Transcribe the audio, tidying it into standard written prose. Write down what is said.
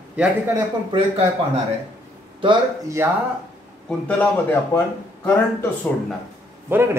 या ठिकाणी आपण प्रयोग काय पाहणार आहे, तर या कुंतलामध्ये आपण करंट सोडणार, बरोबर.